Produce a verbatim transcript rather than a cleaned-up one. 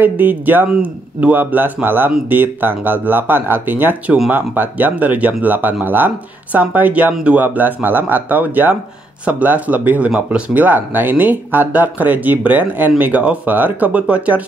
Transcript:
Di jam dua belas malam di tanggal delapan, artinya cuma empat jam dari jam delapan malam sampai jam dua belas malam atau jam sebelas lebih lima puluh sembilan. Nah, ini ada Crazy Brand and Mega Offer, kebut voucher.